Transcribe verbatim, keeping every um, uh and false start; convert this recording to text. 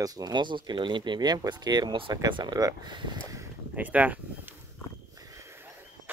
A sus mozos que lo limpien bien, pues qué hermosa casa, ¿verdad? Ahí está.